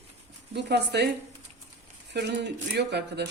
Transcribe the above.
Bu pastayı fırın yok arkadaşlar.